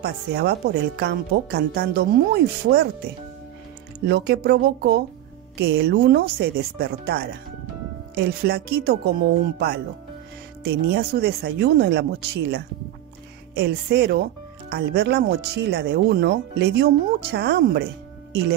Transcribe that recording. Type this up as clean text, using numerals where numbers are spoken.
Paseaba por el campo cantando muy fuerte, lo que provocó que el uno se despertara. El flaquito como un palo. Tenía su desayuno en la mochila. El cero, al ver la mochila de uno, le dio mucha hambre y le